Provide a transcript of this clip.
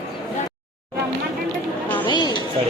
బాబాయ్.